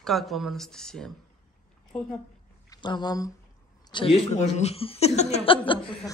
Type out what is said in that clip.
Как вам, Анастасия? Вкусно. А вам? Есть можно. Не, вкусно, вкусно.